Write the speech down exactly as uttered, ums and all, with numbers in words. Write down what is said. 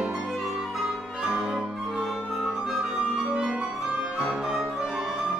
(no speech)